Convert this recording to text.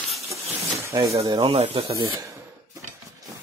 Aí, galera, olha o naipe da cadeira.